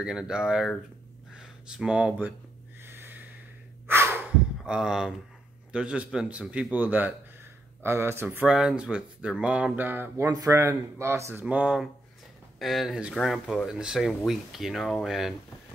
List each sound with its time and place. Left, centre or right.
0.0 s speech: centre
1.3 s a sound: centre
2.8 s a sound: right
3.8 s breathing: right
4.6 s speech: centre
7.8 s speech: right
8.5 s speech: centre
9.8 s speech: right
10.3 s speech: right
10.6 s speech: right
11.4 s speech: centre